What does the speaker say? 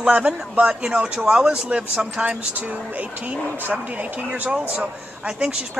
11, but you know, Chihuahuas live sometimes to 18, 17, 18 years old, so I think she's